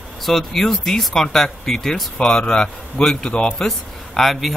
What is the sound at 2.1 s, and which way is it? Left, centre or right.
A man's voice, centre.